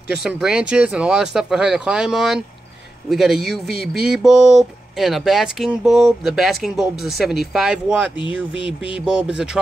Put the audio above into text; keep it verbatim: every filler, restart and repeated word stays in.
Just some branches and a lot of stuff for her to climb on. We got a U V B bulb and a basking bulb. The basking bulb is a seventy-five watt. The U V B bulb is a